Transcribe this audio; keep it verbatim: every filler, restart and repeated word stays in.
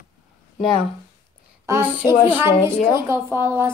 Now, these two I Um, if you have Musical.ly, showed you. go follow us.